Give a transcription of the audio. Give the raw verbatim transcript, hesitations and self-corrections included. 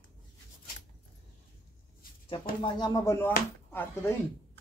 ᱪᱟᱯᱚᱞ ᱢᱟ ᱤᱧᱟᱹᱜ ᱢᱟ ᱵᱟᱹᱱᱩᱜᱼᱟ, ᱟᱫ ᱠᱟᱹᱫᱟᱹᱧ।